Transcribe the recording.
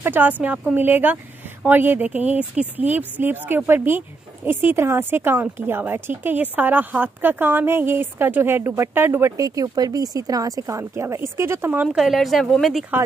50 में आपको मिलेगा। और ये देखें, ये इसकी स्लीव्स के ऊपर भी इसी तरह से काम किया हुआ है, ठीक है। ये सारा हाथ का काम है। ये इसका जो है दुपट्टा, दुपट्टे के ऊपर भी इसी तरह से काम किया हुआ है। इसके जो तमाम कलर्स हैं वो मैं दिखा